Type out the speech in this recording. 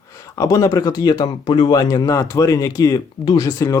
Або, наприклад, є там полювання на тварин, які дуже сильно